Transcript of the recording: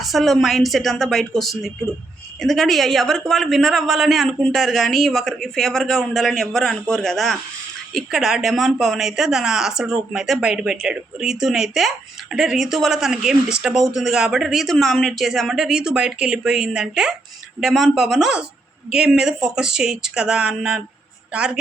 అసలు mind set అంతా బయటకు వస్తుంది ఇప్పుడు. ఎందుకంటే ఎవరికి వాళ్ళు విన్నర్ అవ్వాలని అనుకుంటారు కానీ ఒకరికి ఫేవర్గా ఉండాలని ఎవ్వరు అనుకోరు కదా. ఇక్కడ డెమాన్ పవన్ అయితే తన అసలు రూపం అయితే బయట పెట్టాడు. రీతునైతే అంటే రీతు వల్ల తన గేమ్ డిస్టర్బ్ అవుతుంది కాబట్టి రీతు నామినేట్ చేశామంటే రీతు బయటకు వెళ్ళిపోయిందంటే డెమాన్ పవన్ గేమ్ మీద ఫోకస్ చేయొచ్చు కదా అన్న టార్గెట్.